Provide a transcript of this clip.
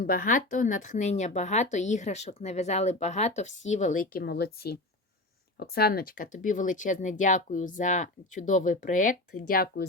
Багато, натхнення багато, іграшок нав'язали багато, всі великі молодці. Оксаночка, тобі величезне дякую за чудовий проєкт, дякую.